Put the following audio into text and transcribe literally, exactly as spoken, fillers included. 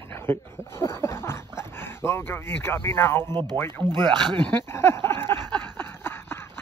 Oh, God, he's got me now, my boy.